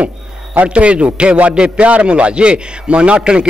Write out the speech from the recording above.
और तेरे झूठे वादे प्यार मुलाजे, मैं नाटण की।